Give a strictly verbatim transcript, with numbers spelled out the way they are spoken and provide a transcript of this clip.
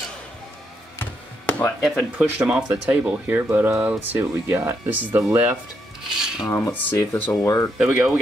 Well, I effing pushed them off the table here, but uh, let's see what we got. This is the left. Um, let's see if this will work. There we go. We